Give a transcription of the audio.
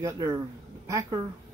Got their Packer.